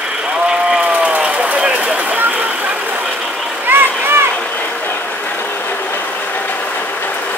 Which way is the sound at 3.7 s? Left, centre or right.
Right.